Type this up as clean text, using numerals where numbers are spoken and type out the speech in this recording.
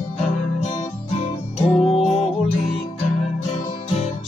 Night, holy night.